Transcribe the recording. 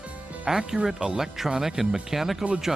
Accurate electronic and mechanical adjustment.